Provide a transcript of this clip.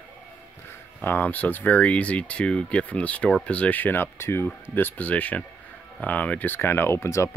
So it's very easy to get from the store position up to this position. It just kind of opens up.